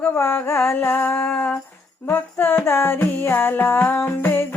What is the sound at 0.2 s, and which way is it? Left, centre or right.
Mantra, left.